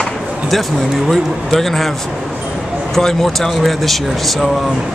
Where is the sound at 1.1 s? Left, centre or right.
Centre.